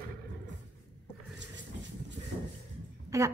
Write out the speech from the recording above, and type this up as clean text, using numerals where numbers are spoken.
I got